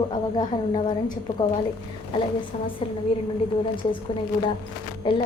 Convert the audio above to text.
అవగాహన ఉన్నవారని చెప్పుకోవాలి. అలాగే సమస్యలను వీరి నుండి దూరం చేసుకుని కూడా.